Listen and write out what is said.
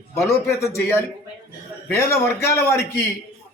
బలోపేతం చేయాలి. పేద వర్గాల వారికి.